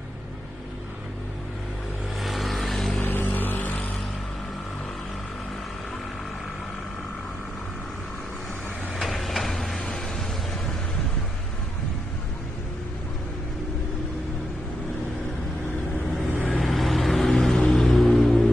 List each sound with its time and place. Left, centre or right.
2.2 s vehicle: centre
3.0 s vehicle: left
8.9 s a sound: centre
16.4 s music: centre